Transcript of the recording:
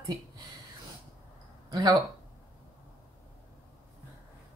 Evo.